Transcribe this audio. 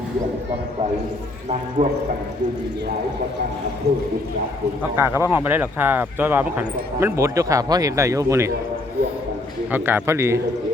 เยี่ยมกำไสนั่งร่วมกันอยู่ดีหลายกระทั่งอำเภอกุดจับ อากาศก็บ่ฮ้อนปานใดหรอกครับแต่ว่ามันคันมันบดอยู่ค่ะพอเห็นได้อยู่มื้อนี้ อากาศพอดี